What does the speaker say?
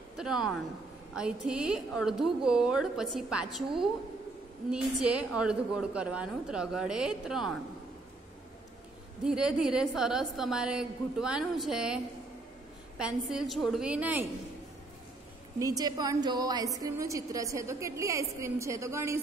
ત્રણ. અહીંથી અડધું ગોળ, પછી પાછું નીચે અર્ધગોળ કરવાનું, ત્રગડે ત્રણ. ધીરે ધીરે સરસ તમારે ઘૂંટવાનું છે, પેન્સિલ છોડવી નહીં. નીચે પણ જો આઈસ્ક્રીમનું ચિત્ર છે, તો કેટલી આઈસ્ક્રીમ છે? તો ગણી.